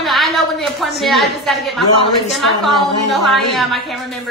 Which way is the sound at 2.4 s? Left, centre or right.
Centre.